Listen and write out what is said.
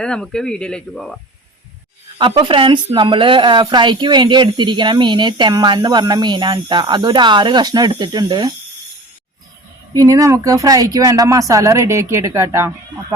നമുക്ക് വീഡിയോയിലേക്ക് പോവാം. അപ്പോൾ ഫ്രണ്ട്സ്, നമ്മൾ ഫ്രൈക്ക് വേണ്ടി എടുത്തിരിക്കുന്ന മീൻ തെമ്മാൻ എന്ന് പറഞ്ഞ മീനാണ് കേട്ടോ. അതൊരു 6 കഷ്ണം എടുത്തിട്ടുണ്ട്. ഇനി നമുക്ക് ഫ്രൈക്ക് വേണ്ട മസാല റെഡിയാക്കി എടുക്കാം കേട്ടോ. അപ്പോൾ